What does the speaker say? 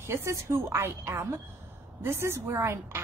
This is who I am. This is where I'm